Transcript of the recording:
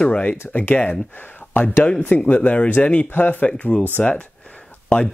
Again, I don't think that there is any perfect rule set. I